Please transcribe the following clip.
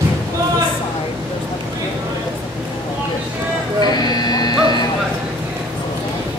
On this side, there's like a area that looks like an alley.